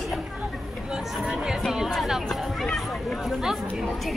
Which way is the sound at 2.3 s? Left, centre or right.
Centre.